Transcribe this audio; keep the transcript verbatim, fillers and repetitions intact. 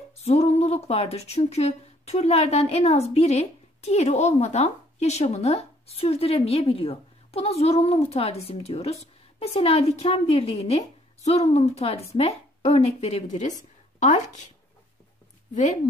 Zorunluluk vardır. Çünkü türlerden en az biri diğeri olmadan yaşamını sürdüremeyebiliyor. Buna zorunlu mutualizm diyoruz. Mesela liken birliğini zorunlu mutualizme örnek verebiliriz. Alg ve